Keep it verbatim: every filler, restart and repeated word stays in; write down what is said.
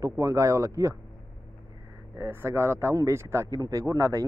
Tô com uma gaiola aqui, ó. Essa gaiola tá um mês que tá aqui, não pegou nada ainda.